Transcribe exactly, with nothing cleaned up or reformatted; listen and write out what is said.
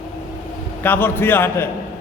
কাপড় থুয়ে হাঁটে।